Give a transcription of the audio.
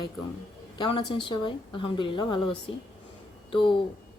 আলাইকুম। কেমন আছেন সবাই? আলহামদুলিল্লাহ ভালো আছি। তো।